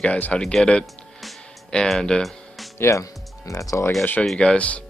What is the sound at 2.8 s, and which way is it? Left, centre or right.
Speech, left.